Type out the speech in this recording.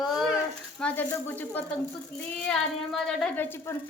माझ्या डबूची पतंग तुटली आणि माझ्या डब्याची पण.